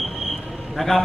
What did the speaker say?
นะครับ.